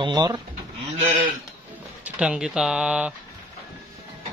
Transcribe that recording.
Bongor sedang kita.